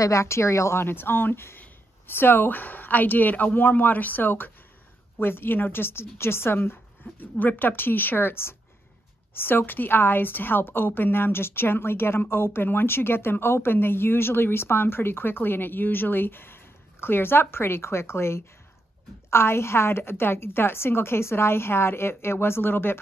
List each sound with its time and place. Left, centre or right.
0.0 s speech: left
0.8 s a woman's voice: left